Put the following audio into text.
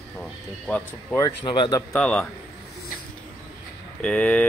Ó, tem quatro suportes, nós vai adaptar lá.